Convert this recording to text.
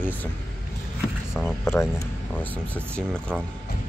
8, саме переднє 87 мікрон.